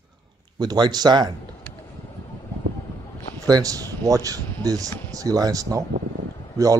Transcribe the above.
with white sand. Friends, watch these sea lions now. We all